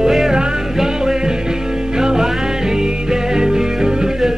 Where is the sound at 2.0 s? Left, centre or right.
Right.